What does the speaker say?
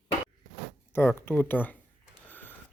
Так, тут.